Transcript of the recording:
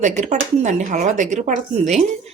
దగ్గర పడుతుందండి, హల్వా దగ్గర పడుతుంది.